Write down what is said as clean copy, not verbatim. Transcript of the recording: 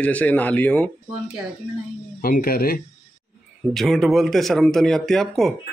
जैसे नहा लिए हूँ। कौन कह रहा कि मैं नहीं? हम कह रहे हैं। झूठ बोलते शर्म तो नहीं आती आपको?